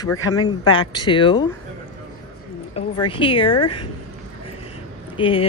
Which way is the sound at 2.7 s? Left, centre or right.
Centre.